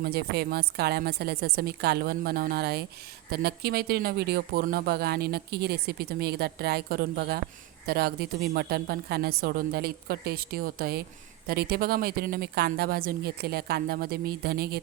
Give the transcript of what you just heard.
म्हणजे फेमस काळ्या मसाल्याचं असं मी कालवण बनवणार आहे. तर नक्की मैत्रिणी व्हिडिओ पूर्ण बघा आणि नक्की ही रेसिपी तुम्ही एकदा ट्राय करून बघा. तर अगदी तुम्ही मटण पण खाणं सोडून द्याल, इतकं टेस्टी होतं आहे. तर इथे बघा मैत्रिणी, मी कांदा भाजून घेतलेला आहे. कांद्यामध्ये मी धने घेतले.